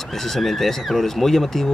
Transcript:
Precisamente ese color es muy llamativo.